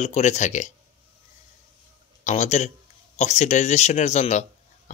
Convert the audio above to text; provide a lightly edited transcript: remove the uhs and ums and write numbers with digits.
করে থাকে। আমাদের অক্সিডাইজেশনের জন্য।